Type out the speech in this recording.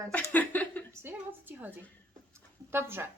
Nie wiem, o co ci chodzi. Dobrze.